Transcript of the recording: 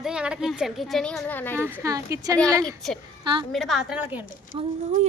ഇത് ഞങ്ങളുടെ കിച്ചൺ. കിച്ചണിൽ വന്ന് കണ്ണാടി വെച്ചു. കിച്ചണില് കിച്ചൺ. ഉമ്മിയുടെ പാത്രങ്ങളൊക്കെ ഉണ്ട്. അല്ലോ.